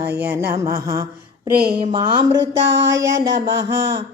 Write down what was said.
నమః. ప్రేమామృతాయ నమః.